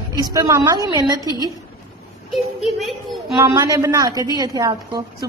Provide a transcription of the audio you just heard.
इस पे मामा की मेहनत थी, मामा ने बना के दिए थे आपको।